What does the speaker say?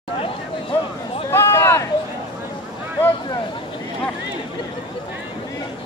5.